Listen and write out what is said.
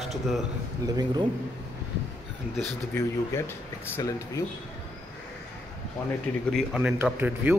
To the living room, and this is the view you get. Excellent view, 180 degree uninterrupted view.